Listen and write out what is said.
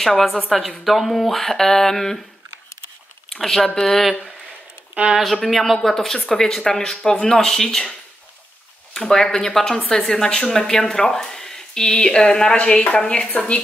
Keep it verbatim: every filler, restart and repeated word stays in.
Musiała zostać w domu, żeby, żebym ja mogła to wszystko, wiecie, tam już pownosić, bo jakby nie patrząc, to jest jednak siódme piętro i na razie jej tam nie chcę.